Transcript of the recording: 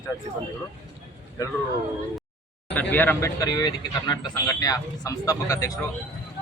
ಸಿಬ್ಬಂದಿಗಳು ಎಲ್ಲರೂ. Doctor BR Ambedkar ಯುವ ವೇದಿಕೆ ಕರ್ನಾಟಕ ಸಂಘಟನೆಯ ಸಂಸ್ಥಾಪಕ ಅಧ್ಯಕ್ಷರು.